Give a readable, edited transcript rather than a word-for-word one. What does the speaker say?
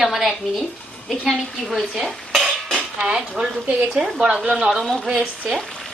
আমার 1 মিনিট দেখি আমি কি হয়েছে। হ্যাঁ, ঝোল ঢুকে গেছে, বড়াগুলো নরমও হয়ে এসছে।